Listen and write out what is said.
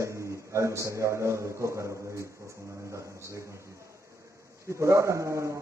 Y algo se había hablado de Cóccaro, que hoy fue fundamental, no sé. Sí, por ahora no.